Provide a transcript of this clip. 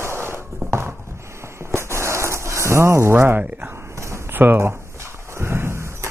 All right, so.